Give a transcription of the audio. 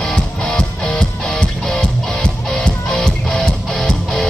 (no speech)